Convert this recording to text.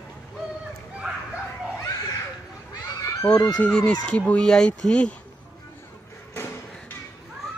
और उसी दिन इसकी बुई आई थी।